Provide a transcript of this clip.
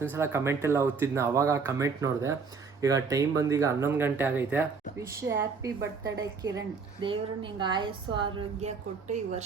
ಒಂದ್ಸಲ ಕಮೆಂಟ್ ಎಲ್ಲ ಓದ್ತಿದ್ನ, ಅವಾಗ ಕಮೆಂಟ್ ನೋಡಿದೆ. ಈಗ ಟೈಮ್ ಬಂದು ಈಗ 11 ಗಂಟೆ ಆಗೈತೆ. Wish happy birthday Kiran. ದೇವರು ನಿಂಗೆ ಆಯಸ್ಸು ಆರೋಗ್ಯ ಕೊಟ್ಟು ಈ ವರ್ಷ.